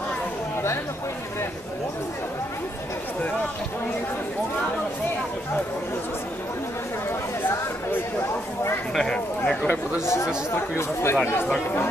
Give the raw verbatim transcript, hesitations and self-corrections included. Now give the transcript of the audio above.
Ne, nego lepo dođeš i sve su strku i uzmeš medalje, tako da.